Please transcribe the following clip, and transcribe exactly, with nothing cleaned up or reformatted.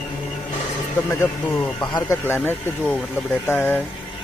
System में जब बाहर का क्लाइमेट जो मतलब रहता है।